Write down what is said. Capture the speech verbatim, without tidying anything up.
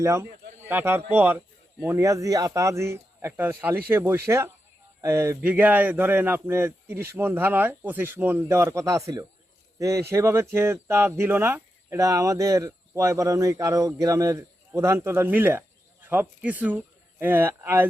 নিলাম। কাটার পর মনিয়াজি আতাজি একটা সালিশে বসে এ, বিঘায় ধরেন আপনি তিরিশ মন ধান হয়, পঁচিশ মন দেওয়ার কথা ছিল, তো সেইভাবে সে তা দিল না। এটা আমাদের পয়পারণিক আরও গ্রামের প্রধান প্রধান মিলে সব কিছু।